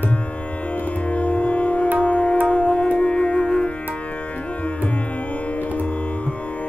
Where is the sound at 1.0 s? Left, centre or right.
Left.